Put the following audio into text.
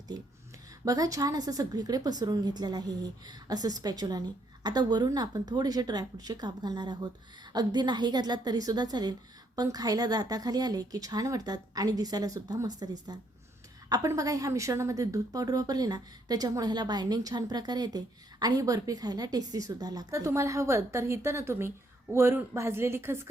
बघा, छान असं सगळीकडे पसरून घेतलेलं आहे हे असं स्पॅच्युलाने. आता वरून आपण थोडेसे ड्रायफ्रूटचे काप घालणार आहोत. अगदी नाही घातलात तरीसुद्धा चालेल, पण खायला दाताखाली आले की छान वाटतात आणि दिसायलासुद्धा मस्त दिसतात. आपण बघा, ह्या मिश्रणामध्ये दूध पावडर वापरली ना, त्याच्यामुळे ह्याला बाइंडिंग छान प्रकारे येते आणि ही बर्फी खायला टेस्टीसुद्धा लागते. तर तुम्हाला हवं तर इथं ना तुम्ही वरून भाजलेली खसखस.